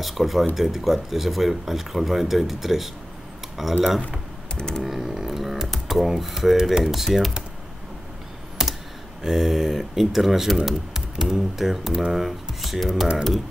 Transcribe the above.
Ascolfa 2024, ese fue Ascolfa 2023, a la conferencia internacional.